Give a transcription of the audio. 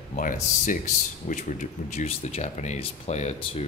-6, which would reduce the Japanese player to